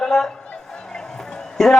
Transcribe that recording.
இது.